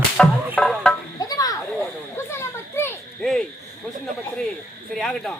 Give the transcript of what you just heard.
யாருக்கும் தெரியாது. எஜமா, question number 3. டேய், கொஸ்டின் நம்பர் 3. சரி, ஆகட்டும்.